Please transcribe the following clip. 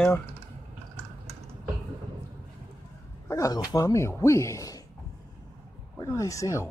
I gotta go find me a wig. Where do they sell